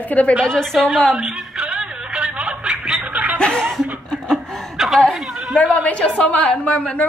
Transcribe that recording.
Porque na verdade eu sou uma... Normalmente eu sou uma...